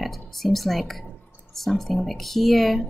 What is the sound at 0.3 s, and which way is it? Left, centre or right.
A woman's voice, centre.